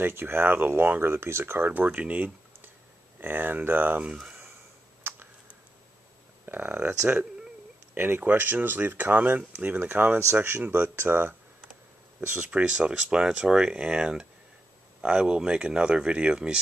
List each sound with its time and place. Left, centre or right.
0.0 s speech: right
4.0 s speech: centre
5.1 s computer keyboard: right
6.4 s a sound: right
7.9 s speech: right
12.3 s speech: right
12.9 s speech: centre